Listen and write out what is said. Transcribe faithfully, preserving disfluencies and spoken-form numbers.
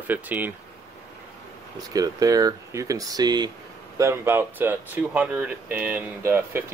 fifteen. Let's get it there. You can see that I'm about uh, two hundred fifty.